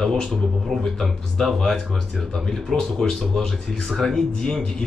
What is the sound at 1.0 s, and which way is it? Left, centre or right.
A man's voice, centre.